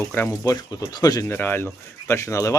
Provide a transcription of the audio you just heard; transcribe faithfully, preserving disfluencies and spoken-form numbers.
Окрему бочку, то теж нереально. Перше наливати.